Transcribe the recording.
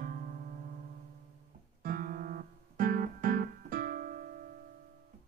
(no speech)